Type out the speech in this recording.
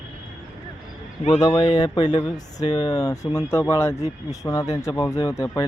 गोदाबाई हे पहिले श्रीमंत बाळाजी विश्वनाथ यांच्या भावजई होत्या.